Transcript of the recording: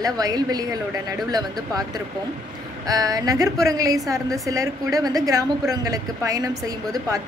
வயல்வெளிகளோட நடுவில் வந்து பார்த்துருப்போம். நகர்ப்புறங்களை சார்ந்த சிலர் கூட வந்து கிராமப்புறங்களுக்கு பயணம் செய்யும்போது.